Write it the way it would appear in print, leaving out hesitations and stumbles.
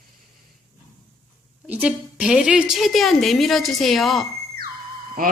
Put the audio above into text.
이제 배를 최대한 내밀어 주세요.